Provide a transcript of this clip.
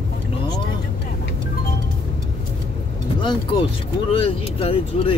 No. Milanko, skoro jezdí tady tudy.